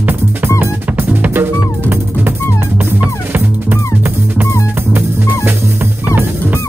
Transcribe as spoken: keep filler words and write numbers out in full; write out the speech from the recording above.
(no speech)